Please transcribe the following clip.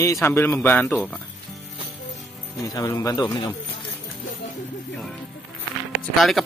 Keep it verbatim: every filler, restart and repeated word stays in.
Ini sambil membantu, Pak. Ini sambil membantu Om, ini Om. Sekali ke